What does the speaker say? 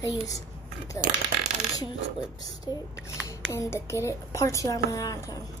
I use lipstick and the Get It Party Armor.